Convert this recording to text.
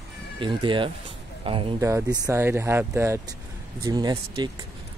in there, and this side have that gymnastic.